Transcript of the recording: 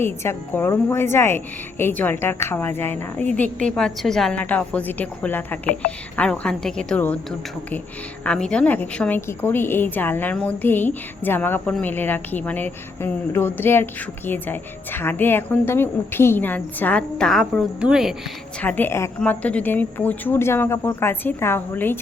যা গরম হয়ে যায়, এই জলটা আর খাওয়া যায় না। এই দেখতেই পাচ্ছ জানলাটা অপোজিটে খোলা থাকে, আর ওখান থেকে তো রোদ্দুর ঢোকে। আমি তো না এক এক সময় কী করি, এই জানলার মধ্যেই জামা কাপড় মেলে রাখি, মানে রোদ্রে আর কি শুকিয়ে যায়। ছাদে এখন তো আমি উঠিই না, যা তাপ রোদ্দুরে। ছাদে একমাত্র যদি আমি প্রচুর জামা কাপড় কাচি তাহলেই।